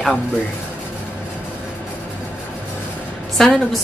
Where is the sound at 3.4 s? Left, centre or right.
Centre.